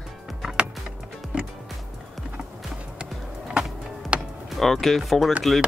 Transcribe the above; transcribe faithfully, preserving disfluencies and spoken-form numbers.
Oké, volgende clip.